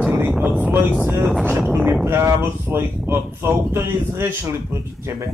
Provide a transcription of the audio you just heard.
Od svojich sŕdc všetku neprávosť svojich otcov, ktorí zhrešili proti tebe.